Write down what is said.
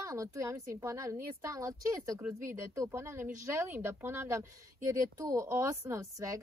Stalno tu, ja mislim, ponavljam, nije stalno, ali često kroz videe to ponavljam i želim da ponavljam jer je to osnov svega.